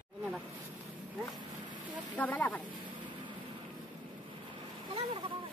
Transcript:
ایہنے بس۔ ہیں؟ دبڑا لیا پھڑ۔